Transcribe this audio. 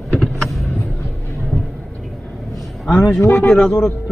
Ana shu разворот.